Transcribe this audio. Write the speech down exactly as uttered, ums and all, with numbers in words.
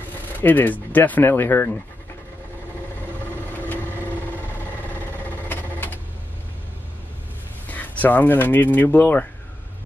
It is definitely hurting. So I'm gonna need a new blower.